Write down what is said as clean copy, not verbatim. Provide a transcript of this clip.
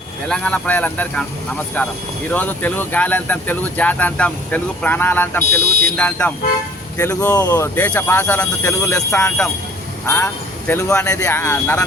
తెలంగాణ ప్రజలందరికీ నమస్కారం. ఈరోజు తెలుగు గాలి అంటాం, తెలుగు జాతి అంటాం, తెలుగు ప్రాణాలు అంటాం, తెలుగు తిండి అంటాం, తెలుగు దేశ భాషలంతా తెలుగు లెస్స అంటాం. తెలుగు అనేది నర.